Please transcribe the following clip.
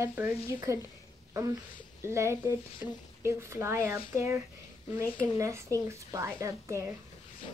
That bird, you could let it fly up there and make a nesting spot up there.